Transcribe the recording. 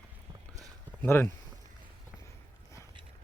ধরেন।